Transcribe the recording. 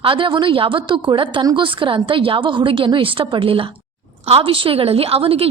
ಆದ್ರೆ ಅವನು ಯಾವತ್ತೂ ಕೂಡ ತನ್ಗೋಸ್ಕರ ಅಂತ ಯಾವ ಹುಡುಗಿಯನ್ನು ಇಷ್ಟಪಡಲಿಲ್ಲ. ಆ ವಿಷಯಗಳಲ್ಲಿ ಅವನಿಗೆ.